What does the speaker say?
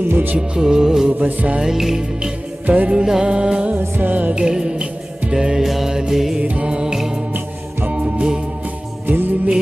मुझको बसा ले, करुणा सागर दया निधान, अपने दिल में।